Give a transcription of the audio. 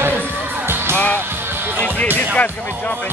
These guys are gonna be jumping.